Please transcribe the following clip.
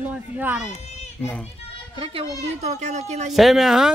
No se fijaron. No. ¿Cree que bonito lo que anda aquí en la Semejante.